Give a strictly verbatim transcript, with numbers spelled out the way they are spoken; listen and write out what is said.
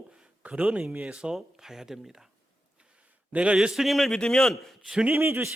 그런 의미에서 봐야 됩니다. 내가 예수님을 믿으면 주님이 주신